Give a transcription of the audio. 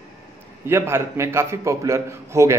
यह भारत में काफ़ी पॉपुलर हो गया।